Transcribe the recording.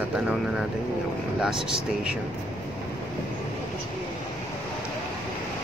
Tanaw na natin yung last station.